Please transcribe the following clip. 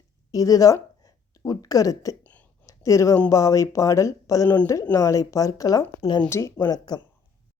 இதுதான் உட்கருத்து. திருவெம்பாவை பாடல் 11 நாளை பார்க்கலாம். நன்றி, வணக்கம்.